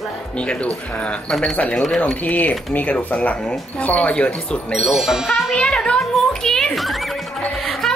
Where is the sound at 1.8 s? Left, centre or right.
Centre.